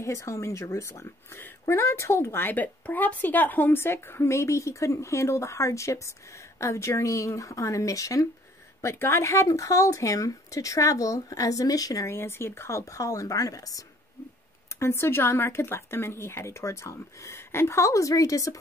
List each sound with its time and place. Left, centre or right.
0.0 s speech: left
12.1 s speech: left
14.8 s speech: left